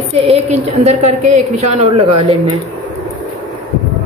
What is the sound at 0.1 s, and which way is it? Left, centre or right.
A woman's voice, right.